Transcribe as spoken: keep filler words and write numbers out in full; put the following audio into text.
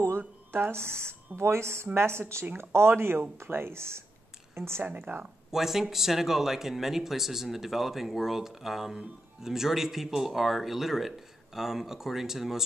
Does voice messaging audio plays in Senegal? Well, I think Senegal, like in many places in the developing world, um, the majority of people are illiterate. Um, according to the most